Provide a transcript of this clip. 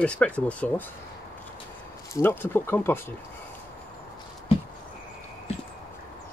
Respectable source not to put compost in.